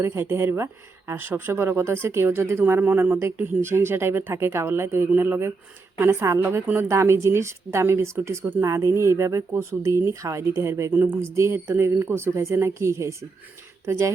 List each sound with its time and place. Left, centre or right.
0.0 s speech: right
10.9 s speech: right